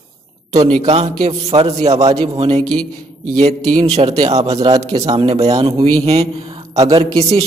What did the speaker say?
तो निकाह के फ़र्ज़ या वाजिब होने की ये तीन शर्तें आप हज़रात के सामने बयान हुई हैं। अगर किसी